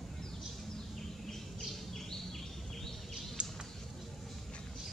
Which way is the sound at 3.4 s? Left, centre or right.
Right.